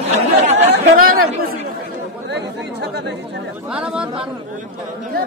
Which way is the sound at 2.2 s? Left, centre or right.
Right.